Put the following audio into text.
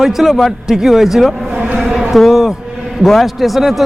হয়েছিল, বাট ঠিকই হয়েছিল। তো গয়া স্টেশনে তো।